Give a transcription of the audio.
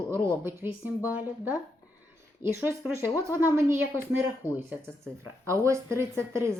Робить 8 балів, да? І щось, коротше, от вона мені якось не рахується, ця цифра. А ось 33.